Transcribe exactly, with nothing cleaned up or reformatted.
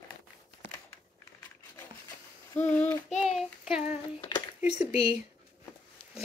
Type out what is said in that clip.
Guitar. Here's the bee.